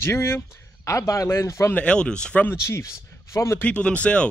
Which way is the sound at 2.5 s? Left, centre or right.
Left.